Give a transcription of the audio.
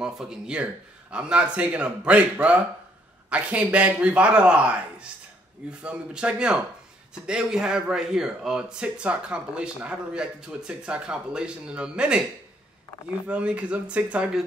Motherfucking year. I'm not taking a break, bruh. I came back revitalized. You feel me? But check me out. Today we have right here a TikTok compilation. I haven't reacted to a TikTok compilation in a minute. You feel me? Because them TikTokers.